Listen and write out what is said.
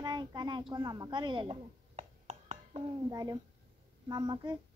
അയക്കാനായിക്കോ നമുക്കറിയില്ലല്ലോ. എന്തായാലും നമുക്ക്.